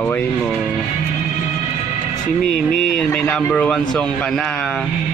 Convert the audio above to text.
Away mo. Si Mimi, may number one song ka na.